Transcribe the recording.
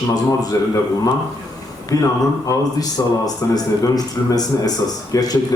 Taşınmaz mal üzerinde bulunan binanın ağız diş sağlığı hastanesine dönüştürülmesini esas gerçekleştirilmesi.